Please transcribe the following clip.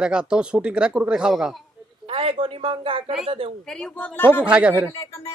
तो शूटिंग करा, कुरकुरे खाओगा। आए कोनी मांगा, कर दे दूं। तो क्यों खा गया फिर?